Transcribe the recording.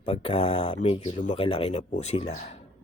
Pagka medyo lumaki-laki na po sila.